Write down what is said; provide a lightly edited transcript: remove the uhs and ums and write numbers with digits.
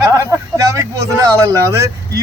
ഞാൻ ബിഗ് ബോസിന്റെ ആളല്ല. അത് ഈ.